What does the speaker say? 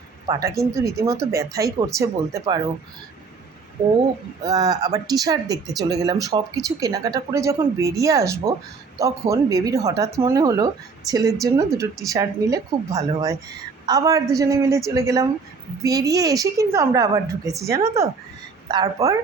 পাটা কিন্তু রীতিমতো ব্যথাই করছে বলতে পারো। ও আবার টি শার্ট দেখতে চলে গেলাম। সব কিছু কেনাকাটা করে যখন বেরিয়ে আসবো তখন বেবির হঠাৎ মনে হলো ছেলের জন্য দুটো টি শার্ট নিলে খুব ভালো হয়। আবার দুজনে মিলে চলে গেলাম। বেরিয়ে এসে কিন্তু আমরা আবার ঢুকেছি, জানো তো। তারপর।